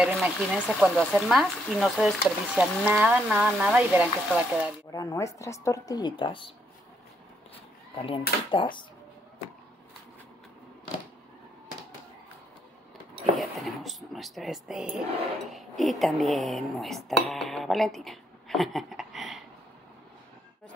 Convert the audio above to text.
Pero imagínense cuando hacen más y no se desperdicia nada, nada, nada, y verán que esto va a quedar bien. Ahora nuestras tortillitas calientitas. Y ya tenemos nuestra y también nuestra Valentina.